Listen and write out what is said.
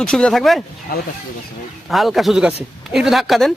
সুবিধা থাকবে? হালকা সুযোগ আছে ভাই। হালকা সুযোগ আছে। একটু ধাক্কা দেন।